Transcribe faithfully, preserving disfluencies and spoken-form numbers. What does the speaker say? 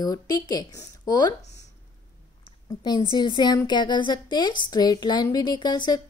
हो, ठीक है। और पेंसिल से हम क्या कर सकते हैं, स्ट्रेट लाइन भी निकाल सकते।